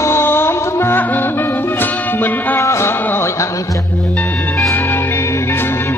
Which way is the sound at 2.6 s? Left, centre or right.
Left.